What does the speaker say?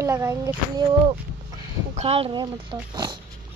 लगाएंगे, इसलिए वो उखाड़ रहे हैं मतलब।